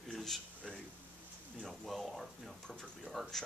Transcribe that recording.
Is a, you know, well, perfectly arched.